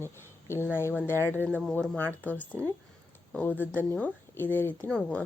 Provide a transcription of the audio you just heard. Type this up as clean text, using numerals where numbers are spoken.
ಇಲ್ಲಿ ನಾ ಈಗ ಒಂದು 2ರಿಂದ 3 ಮಾಡಿ ತೋರಿಸ್ತೀನಿ. ಉಳಿದದ್ದನ್ನು ನೀವು ಇದೇ ರೀತಿ ನೋಡ್ಕೊ.